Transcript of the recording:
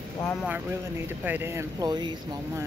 Walmart really need to pay their employees more money.